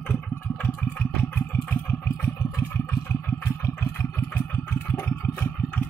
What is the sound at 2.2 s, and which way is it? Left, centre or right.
Vehicle, left.